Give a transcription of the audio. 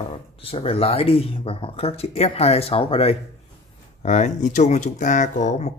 Sẽ phải lái đi và họ khắc chữ F226 vào đây. Đấy, nhìn chung là chúng ta có một.